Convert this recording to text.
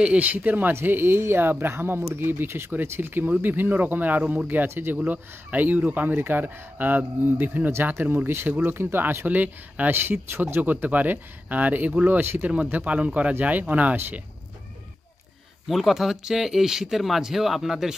এই শীতের মাঝে এই ব্রাহ্মা মুরগি, বিশেষ করে সিল্কি মুরগি, বিভিন্ন রকমের আরও মুরগি আছে যেগুলো ইউরোপ আমেরিকার বিভিন্ন জাতের মুরগি, সেগুলো কিন্তু আসলে শীত সহ্য করতে পারে, আর এগুলো শীতের মধ্যে পালন করা যায় অনায়াসে। মূল কথা হচ্ছে এই শীতের মাঝেও আপনাদের